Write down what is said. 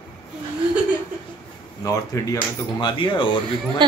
North India में तो घुमा दिया है और भी घुमा।